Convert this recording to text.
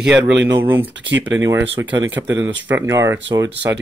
He had really no room to keep it anywhere, so he kind of kept it in his front yard. So he decided